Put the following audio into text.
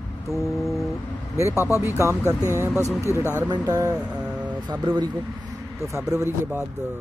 तो मेरे पापा भी काम करते हैं, बस उनकी रिटायरमेंट है फरवरी को, तो फरवरी के बाद।